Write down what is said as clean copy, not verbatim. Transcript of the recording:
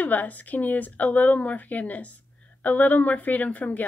Of us can use a little more forgiveness, a little more freedom from guilt.